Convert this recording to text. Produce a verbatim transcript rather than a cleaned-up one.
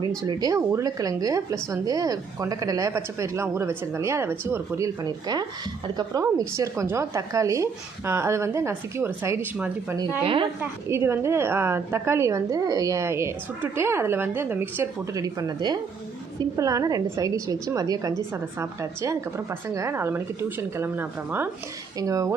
அப்படின்னு சொல்லிட்டு உருளைக்கிழங்கு ப்ளஸ் வந்து கொண்டக்கடலை, பச்சை பயிரெலாம் ஊற வச்சுருந்தேன் இல்லையா, அதை வச்சு ஒரு பொரியல் பண்ணியிருக்கேன். அதுக்கப்புறம் மிக்சர் கொஞ்சம் தக்காளி அதை வந்து நசுக்கி ஒரு சைட் டிஷ் மாதிரி பண்ணியிருக்கேன். இது வந்து தக்காளி வந்து சுட்டுட்டு அதில் வந்து அந்த மிக்சர் போட்டு ரெடி பண்ணது. சிம்பிளான ரெண்டு சைட் டிஷ் வச்சு மதியம் கஞ்சி சாதம் சாப்பிட்டாச்சு. அதுக்கப்புறம் பசங்க நாலு மணிக்கு டியூஷன் கிளம்புன அப்புறமா எங்கள்.